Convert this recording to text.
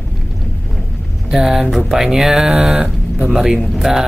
Dan rupanya pemerintah